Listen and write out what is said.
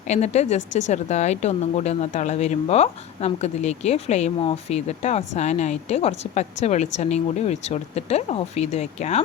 എന്നിട്ട് ജസ്റ്റ് ചെറുതായിട്ട് ഒന്നും കൂടി ഒന്ന് തള വരുമ്പോൾ നമുക്കിതിലേക്ക് ഫ്ലെയിം ഓഫ് ചെയ്തിട്ട് അവസാനമായിട്ട് കുറച്ച് പച്ച വെളിച്ചെണ്ണയും കൂടി ഒഴിച്ചു കൊടുത്തിട്ട് ഓഫ് ചെയ്ത് വെക്കാം.